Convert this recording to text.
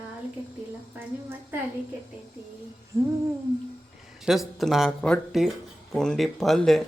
ಕಾಲು ಕೆಟ್ಟಿಲ್ಲಪ್ಪ, ನಿಮ್ಮ ತಲೆ ಕೆಟ್ಟೈತಿ. ಶಿಸ್ತು ನಾಲ್ಕು ರೊಟ್ಟಿ, ಪುಂಡಿ ಪಲ್ಯ.